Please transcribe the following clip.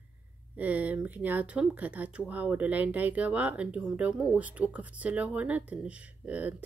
ምክንያቱም ከታች ውሃ ወደ ላይ እንዳይገባ እንዲሁም ደግሞ ውስጡ ክፍት ስለሆነ ትንሽ።